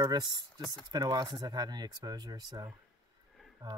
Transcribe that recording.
Nervous. Just it's been a while since I've had any exposure, so.